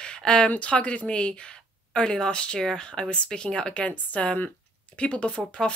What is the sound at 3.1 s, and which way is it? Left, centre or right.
Speech, left.